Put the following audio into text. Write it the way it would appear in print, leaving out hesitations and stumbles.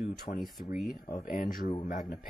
223 of Andrew Magnepan.